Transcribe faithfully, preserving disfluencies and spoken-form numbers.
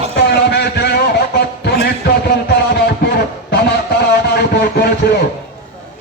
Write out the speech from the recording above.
হত্যার নামে যে অকথ্য নির্যাতন তারা আমার উপর তারা আমার উপর করেছিল।